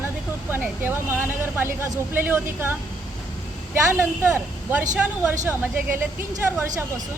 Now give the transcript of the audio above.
अनधिकृतपणे, तेव्हा महानगरपालिका झोपलेली होती का? त्यानंतर वर्षानुवर्ष, म्हणजे गेले 3-4 वर्षापासून.